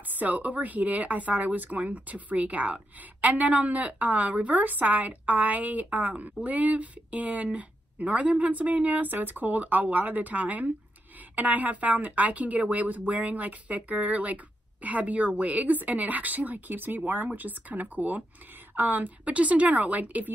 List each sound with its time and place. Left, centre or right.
0.0 s speech: right